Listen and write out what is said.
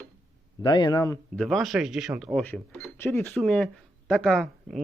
Daje nam 2,68, czyli w sumie taka